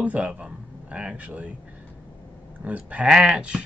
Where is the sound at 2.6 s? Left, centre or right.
Centre.